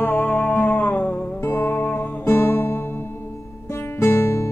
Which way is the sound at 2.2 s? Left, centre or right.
Left.